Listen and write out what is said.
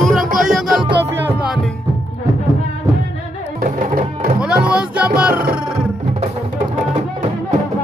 Ndour a koy yëngal confiance la andi. Xoolal Weuz Diambar.